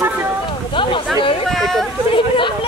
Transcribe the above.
Dat was leuk.